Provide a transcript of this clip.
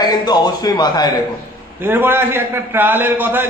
কিন্তু অবশ্যই মাথায় রেখো। তো এরপরে আসি একটা ট্রায়ালের কথা।